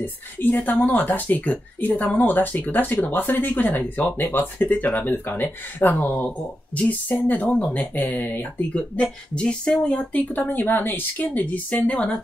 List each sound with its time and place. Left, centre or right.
0.0 s speech: left; by 10.2 s centre
10.3 s speech: left